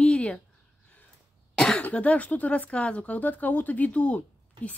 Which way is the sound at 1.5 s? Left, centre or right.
Centre.